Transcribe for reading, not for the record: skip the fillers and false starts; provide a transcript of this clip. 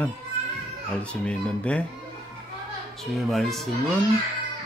말씀이 있는데 주의 말씀은